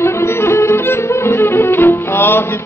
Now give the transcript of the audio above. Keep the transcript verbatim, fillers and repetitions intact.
Ah.